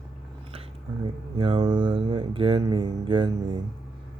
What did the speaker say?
Hani yavrularına gelmeyin gelmeyin.